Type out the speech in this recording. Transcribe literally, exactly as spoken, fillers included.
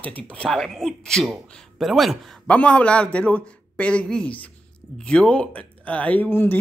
Este tipo sabe mucho. Pero bueno, vamos a hablar de los pedigrís. Yo, hay un